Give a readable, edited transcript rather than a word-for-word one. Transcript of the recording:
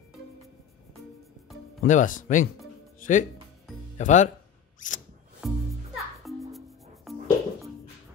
¿Dónde vas? Ven. Sí. Jafar.